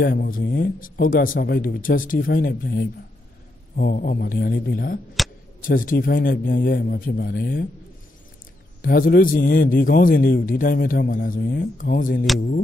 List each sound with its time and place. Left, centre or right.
0.0 s a man's voice: left
8.8 s a man's voice: left